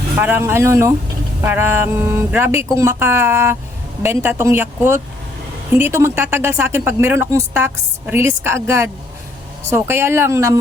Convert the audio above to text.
Parang ano no, parang grabe kung makabenta tong Yakult. Hindi ito magtatagal sa akin pag meron akong stocks, release ka agad. So kaya lang.